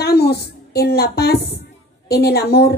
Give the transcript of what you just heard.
Vamos en la paz, en el amor.